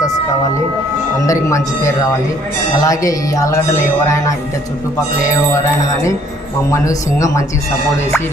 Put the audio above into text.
కావాలి, అందరికి మంచి పేరు రావాలి. అలాగే ఈ ఆళ్ళగడ్డలో ఎవరైనా ఇంత చుట్టుపక్కల ఎవరైనా కానీ మమ్మల్ని సింగ మంచిగా సపోర్ట్ చేసి.